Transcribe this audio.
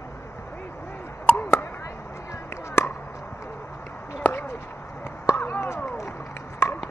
Yeah, right.